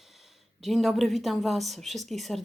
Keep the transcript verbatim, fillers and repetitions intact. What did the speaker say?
Dzień dobry, witam Was wszystkich serdecznie.